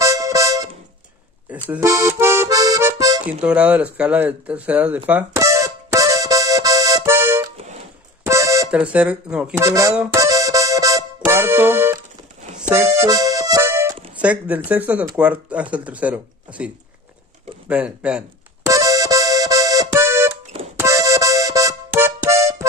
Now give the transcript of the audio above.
Este es el quinto grado de la escala de terceras de fa. Quinto grado, cuarto, sexto, del sexto hasta el cuarto, hasta el tercero, así. Vean, vean.